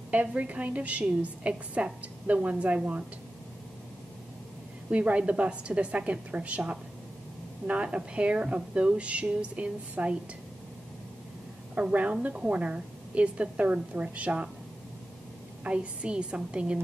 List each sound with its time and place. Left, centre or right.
0.1 s a woman's voice: right
4.9 s a woman's voice: centre
11.7 s a woman's voice: centre
15.6 s speech: centre